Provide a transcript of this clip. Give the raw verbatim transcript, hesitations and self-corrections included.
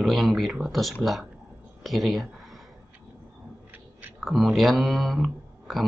Dulu yang biru atau sebelah kiri ya. Kemudian.